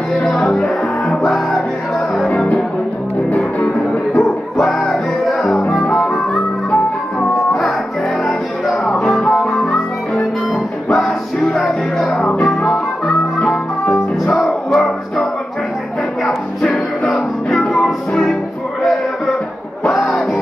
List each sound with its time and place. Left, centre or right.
0.1 s music: centre
2.2 s music: left
4.2 s music: centre
8.2 s music: centre
12.2 s music: centre
12.4 s music: centre
16.3 s music: centre
19.9 s music: centre